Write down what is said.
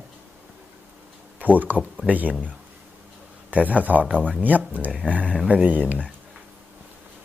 พูดก็ได้ยินอยู่ แต่ถ้าถอดออกมาเงียบเลย ไม่ได้ยินเลย